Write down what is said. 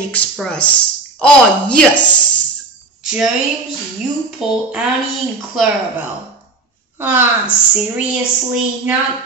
Express. Oh, yes! James, you pull Annie and Clarabell. Ah, seriously? Not